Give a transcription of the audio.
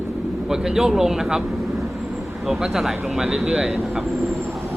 กดคันโยกลงนะครับ ลมก็จะไหลลงมาเรื่อยๆนะครับ